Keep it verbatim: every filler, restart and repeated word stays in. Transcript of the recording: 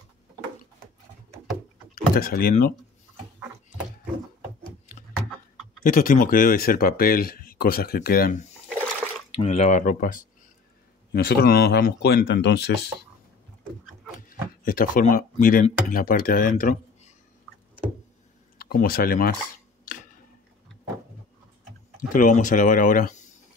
Está saliendo. Esto estimo que debe ser papel y cosas que quedan en el lavarropas. Y nosotros no nos damos cuenta, entonces, de esta forma, miren en la parte de adentro cómo sale más. Esto lo vamos a lavar ahora.